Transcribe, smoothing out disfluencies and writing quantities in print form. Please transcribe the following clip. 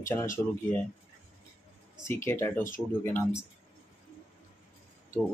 Channel शुरू किया है CK tattoo studio के नाम से। तो।